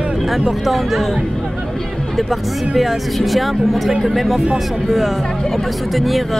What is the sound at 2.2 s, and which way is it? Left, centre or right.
Speech, centre.